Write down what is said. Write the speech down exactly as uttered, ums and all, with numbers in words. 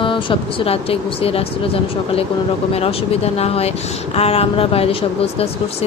সব কিছু রাত্রে গুছিয়ে রাখছিল যেন সকালে কোনো রকমের অসুবিধা না হয়। আর আমরা বাইরে সব গোছগাছ করছি।